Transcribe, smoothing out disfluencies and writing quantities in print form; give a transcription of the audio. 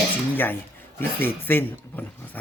ชิ้นใหญ่ พิเศษเส้น